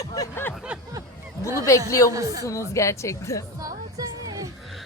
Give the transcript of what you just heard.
Bunu bekliyormuşsunuz gerçekten.